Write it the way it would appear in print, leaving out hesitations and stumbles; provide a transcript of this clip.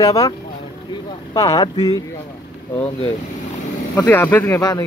Siapa? Pak Hadi. Pak Hadi. Iya, Pak. Oh, nggih. Mesti habis nggih, Pak.